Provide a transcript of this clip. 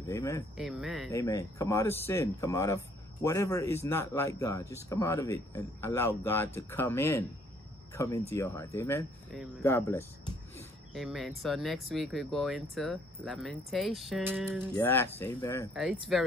Amen. Amen. Amen. Come out of sin. Come out of whatever is not like God. Just come out of it and allow God to come in. Come into your heart. Amen. Amen. God bless. Amen. So next week we go into Lamentations. Yes. Amen. It's very